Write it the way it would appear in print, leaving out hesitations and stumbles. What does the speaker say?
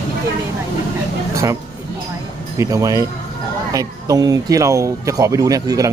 ที่เกเรหน่อยนึงค่ะ ครับ ปิดเอาไว้ ปิดเอาไว้ ไอ้ตรงที่เราจะขอไปดูเนี่ยคือกำลัง